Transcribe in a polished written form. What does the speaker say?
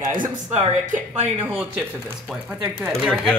Guys, I'm sorry, I can't find any whole chips at this point, but they're good. They're really good.